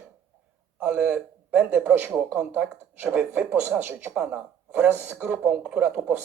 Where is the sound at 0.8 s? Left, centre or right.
Centre.